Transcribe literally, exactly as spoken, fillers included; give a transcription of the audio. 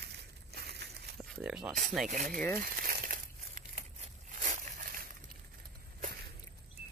Hopefully there's not a snake under here.